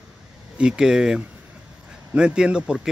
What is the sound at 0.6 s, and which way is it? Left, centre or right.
Speech, centre.